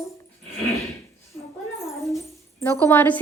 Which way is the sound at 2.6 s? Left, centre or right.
Centre.